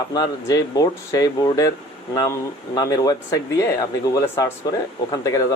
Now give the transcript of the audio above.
আপনার যে বোর্ড সেই বোর্ডের নামের ওয়েবসাইট দিয়ে আপনি গুগলে সার্চ করে ওখান থেকে রেজাল্ট।